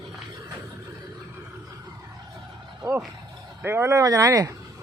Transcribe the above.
โอ้เด็กออยเลอร์มาจากไหนนี่?